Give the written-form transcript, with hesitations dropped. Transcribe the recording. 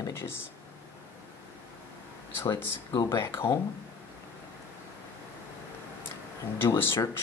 Images. So let's go back home and do a search.